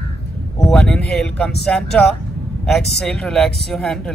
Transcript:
One inhale, come center. Exhale, relax your hand.